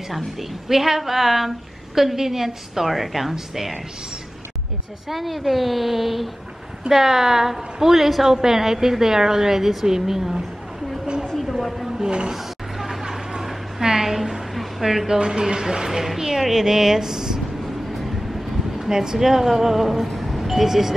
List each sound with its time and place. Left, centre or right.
0.1 s a woman's voice: centre
5.0 s a woman's voice: centre
6.9 s a woman's voice: centre
12.0 s speech: right
12.4 s a sound: centre
15.0 s a woman's voice: right
17.9 s vehicle: centre
18.9 s a woman's voice: centre
20.2 s a sound: centre